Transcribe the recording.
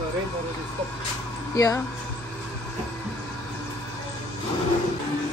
The rain already stopped. Yeah.